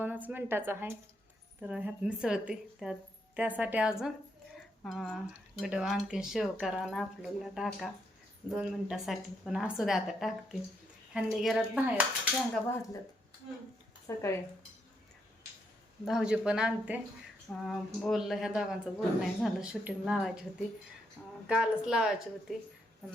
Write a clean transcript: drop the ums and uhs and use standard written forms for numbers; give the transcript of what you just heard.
2च मिनटाचा आहे, तर ह्यात मिसळते. त्यासाठी अजून व्हिडिओ आणखी सेव्ह करा आणि अपलोडला टाका 2 मिनटासाठी. पण असू द्या, आता टाकते. ह्यांनी गेल्यात बाहेर, शेंगा भाजल्यात सकाळी. भाऊजी पण आणते. बोललं, ह्या दोघांचं बोलणं नाही झालं. शूटिंग लावायची होती, कालच लावायची होती. पण.